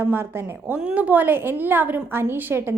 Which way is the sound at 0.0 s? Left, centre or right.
Right.